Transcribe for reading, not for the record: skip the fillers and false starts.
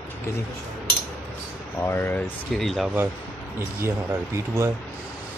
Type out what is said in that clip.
ठीक है जी। और इसके अलावा एक ये हमारा रिपीट हुआ है।